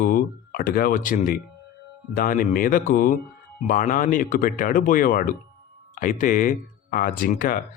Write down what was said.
అటుగా వచ్చింది. దాని మీదకు బాణాన్ని ఎక్కుపెట్టాడు బోయవాడు. అయితే ఆ జింక.